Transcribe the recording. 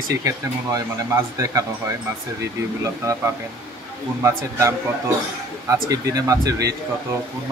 সেই ক্ষেত্রে মনে হয় মানে মাছ দেখানো হয়, মাছের রিভিউগুলো আপনারা পাবেন, কোন মাছের দাম কত, আজকের দিনে মাছের রেট কত, কোন।